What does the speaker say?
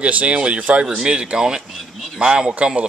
This in with your favorite music on it. Mine will come with a